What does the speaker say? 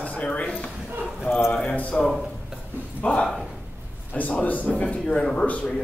Necessary. And so, but I saw this is the 50-year anniversary.